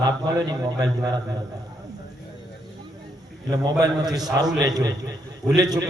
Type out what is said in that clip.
લાભ મળે ને મોબાઈલ દ્વારા જ મળે. એટલે મોબાઈલમાંથી સારું લેજો, ભૂલે ચૂકે.